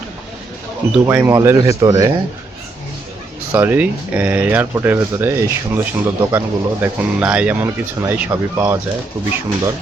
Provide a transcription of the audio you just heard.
Dubai মলের ভেতরে, sorry এয়ারপোর্টের ভেতরে এই সুন্দর সুন্দর দোকানগুলো দেখুন, নাই এমন কিছু নাই, সবই পাওয়া যায়, খুবই সুন্দর।